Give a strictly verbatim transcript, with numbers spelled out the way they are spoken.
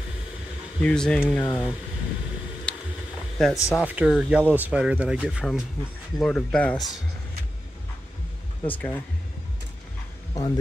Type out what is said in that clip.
Using uh, that softer yellow spider that I get from Lord of Bass, this guy, on the